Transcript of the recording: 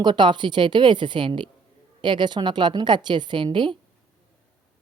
ఇంకో top stitch అయితే వేసేసేయండి. ఎగస్ట్రా ఉన్న క్లాత్ని కట్ చేసేయండి.